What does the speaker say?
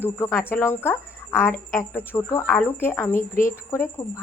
দুটো কাঁচা লঙ্কা আর একটা ছোট আলুকে আমি গ্রেট করে খুব।